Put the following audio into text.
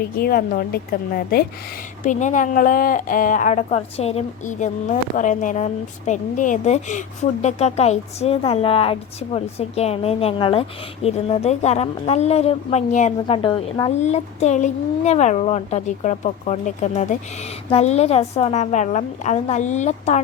ഒഴുകി വന്നുകൊണ്ടിരിക്കുന്നത്. പിന്നെ ഞങ്ങൾ അവിടെ കുറച്ച് നേരം ഇരുന്ന് കുറേ നേരം സ്പെൻഡ് ചെയ്ത് ഫുഡൊക്കെ കഴിച്ച് നല്ല അടിച്ച് പൊളിച്ചൊക്കെയാണ് ഞങ്ങൾ ഇരുന്നത്. കാരണം നല്ലൊരു ഭംഗിയായിരുന്നു. കണ്ടോ, നല്ല തെളിഞ്ഞ വെള്ളമാണ് കേട്ടോ അതിൽ കൂടെ പൊയ്ക്കൊണ്ടിരിക്കുന്നത്. നല്ല രസമാണ് ആ വെള്ളം. അത് നല്ല.